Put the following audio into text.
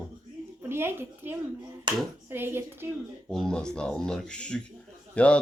Buraya getireyim mi? Hı? Buraya getireyim mi? Olmaz daha. Onlar küçücük. Ya.